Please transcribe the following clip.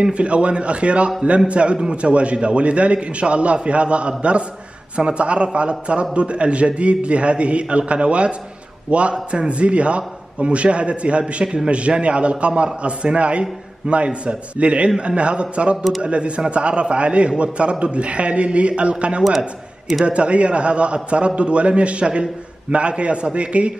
في الأوان الأخيرة لم تعد متواجدة، ولذلك إن شاء الله في هذا الدرس سنتعرف على التردد الجديد لهذه القنوات وتنزيلها ومشاهدتها بشكل مجاني على القمر الصناعي نايلسات. للعلم أن هذا التردد الذي سنتعرف عليه هو التردد الحالي للقنوات. إذا تغير هذا التردد ولم يشتغل معك يا صديقي،